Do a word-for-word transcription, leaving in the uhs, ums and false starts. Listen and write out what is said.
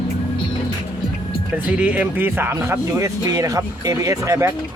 เป็น ซี ดี เอ็ม พี สาม นะครับ USB นะครับ ABS Airbag.